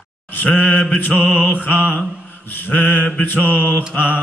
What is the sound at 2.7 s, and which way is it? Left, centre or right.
Music, left.